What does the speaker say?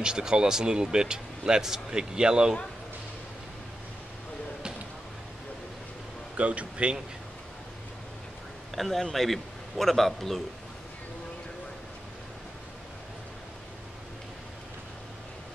The colors a little bit. Let's pick yellow. Go to pink. And then maybe, what about blue?